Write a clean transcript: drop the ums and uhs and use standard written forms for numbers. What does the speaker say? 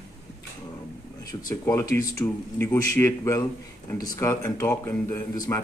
I should say, qualities to negotiate well and discuss and talk in this matter.